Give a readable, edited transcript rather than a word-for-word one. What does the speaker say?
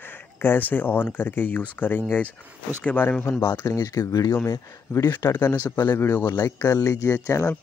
कैसे ऑन करके यूज़ करेंगे गाइस, उसके बारे में अपन बात करेंगे इसके वीडियो में। वीडियो स्टार्ट करने से पहले वीडियो को लाइक कर लीजिए, चैनल।